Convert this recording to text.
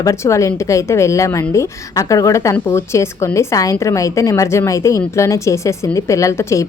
ఆడపడుచు వాళ్ళ ఇంటికి అయితే వెళ్ళామండి. అక్కడ కూడా తను పూజ చేసుకుంది. సాయంత్రం అయితే నిమజ్జనం అయితే ఇంట్లోనే చేసేసింది, పిల్లలతో.